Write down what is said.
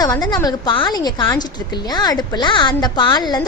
வந்து நம்மளுக்கு பால் இங்கே காஞ்சிட்டு இருக்கு இல்லையா அடுப்பில், அந்த பால்லேருந்து.